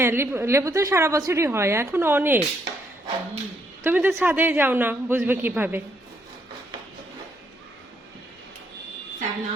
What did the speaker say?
লেবু তো সারা বছরই হয়, এখন অনেক। তুমি তো ছাদে যাও না, বুঝবে কিভাবে?